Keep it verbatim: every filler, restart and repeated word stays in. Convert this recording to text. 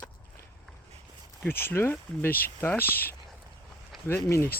Güçlü Beşiktaş ve minik.